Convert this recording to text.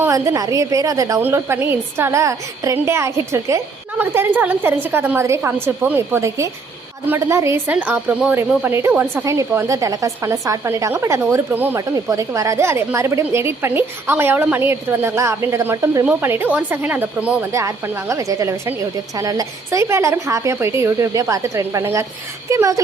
வந்து நிறைய பேர் அதை டவுன்லோட் பண்ணி இன்ஸ்டால ட்ரெண்டே ஆகிட்டு இருக்கு. நமக்கு தெரிஞ்சாலும் தெரிஞ்சுக்காத மாதிரியே காமிச்சிருப்போம் இப்போதைக்கு. அது மட்டும் தான் reason. Promo remove பண்ணிட்டு ஒன்ஸ் அகைன் இப்போ வந்து டெலிகாஸ்ட் பண்ண ஸ்டார்ட் பண்ணிட்டாங்க. பட் அந்த ஒரு ப்ரோமோ மட்டும் இப்போதைக்கு வராது. அதை மறுபடியும் எடிட் பண்ணி அவங்க எவ்வளோ மணி எடுத்துட்டு வந்தாங்க அப்படின்றத மட்டும் ரிமூவ் பண்ணிட்டு ஒன்ஸ் அகைன் அந்த ப்ரோமோ வந்து ஆட் பண்ணுவாங்க விஜய் டெலிவிஷன் யூடியூப் சேனலில். ஸோ இப்போ எல்லாரும் ஹாப்பியாக போயிட்டு யூடியூப்லேயே பார்த்து ட்ரெண்ட் பண்ணுங்க. ஓகே.